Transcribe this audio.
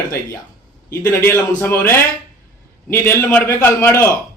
ಆಡ್ತಾ ಇದೀಯಾ? ಇದು ನಡೆಯಲ್ಲ ಮುನ್ಸಮ್ಮ ಅವರೇ. ನೀನು ಎಲ್ಲಿ ಮಾಡಬೇಕು ಅಲ್ಲಿ ಮಾಡು.